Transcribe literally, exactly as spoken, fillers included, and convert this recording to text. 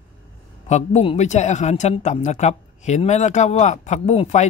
ผักบุ้งไม่ใช่อาหารชั้นต่ำนะครับ เห็นไหมล่ะครับว่าผักบุ้งไฟ